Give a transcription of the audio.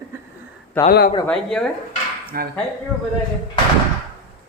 તો હાલો આપણે ભાગી હવે. Thank you બધાને.